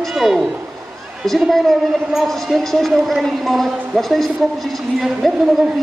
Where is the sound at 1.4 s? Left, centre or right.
Centre.